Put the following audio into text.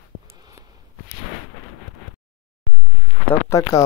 तब तक।